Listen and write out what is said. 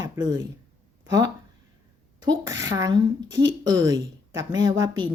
บเลย เพราะ ทุกครั้งที่เอ่ยกับแม่ว่าปี